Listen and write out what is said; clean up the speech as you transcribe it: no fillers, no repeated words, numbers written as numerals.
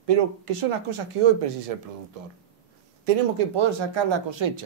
Pero que son las cosas que hoy precisa el productor. Tenemos que poder sacar la cosecha.